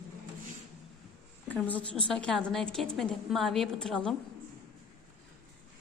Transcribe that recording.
Kırmızı turnusol kağıdına etki etmedi. Maviye batıralım.